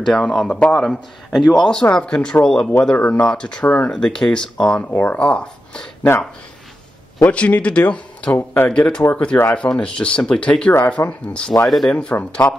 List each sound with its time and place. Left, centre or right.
0.0 s a man's voice: centre
3.6 s speech: centre
3.9 s speech: centre
7.2 s speech: centre